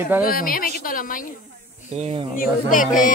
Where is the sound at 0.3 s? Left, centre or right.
Left.